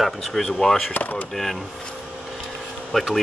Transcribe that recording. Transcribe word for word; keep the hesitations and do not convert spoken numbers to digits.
Tapping screws and washers plugged in. I like to leave